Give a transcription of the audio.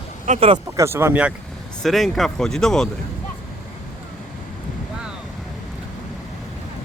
A teraz pokażę Wam, jak syrenka wchodzi do wody.